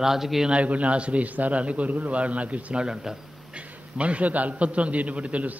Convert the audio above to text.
రాజకీయ నాయకుడిని ఆశ్రయిస్తారు, అన్ని కోరికలు వాడు నాకు ఇస్తున్నాడు అంటారు. మనిషి యొక్క అల్పత్వం దీన్ని బట్టి తెలుస్తుంది.